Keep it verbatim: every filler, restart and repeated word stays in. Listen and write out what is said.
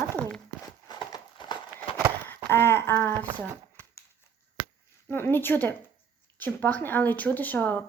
Е, а все. Ну, не чути, чим пахне, але чути, що.